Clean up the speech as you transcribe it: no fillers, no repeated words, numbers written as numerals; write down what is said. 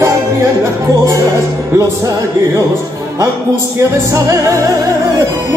Cambian las cosas, los años, angustia de saber.